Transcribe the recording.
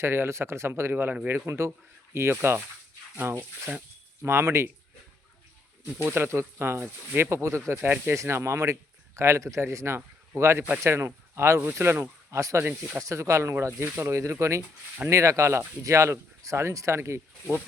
ఐశ్వర్యాలు, సకల సంపదలు ఇవ్వాలని వేడుకుంటూ ఈ యొక్క మామిడి పూతలతో, వేప పూతలతో తయారు చేసిన, మామిడి కాయలతో తయారు చేసిన ఉగాది పచ్చడిను, ఆరు రుచులను ఆస్వాదించి కష్టసుఖాలను కూడా జీవితంలో ఎదుర్కొని అన్ని రకాల విజయాలు సాధించడానికి ఓపిక.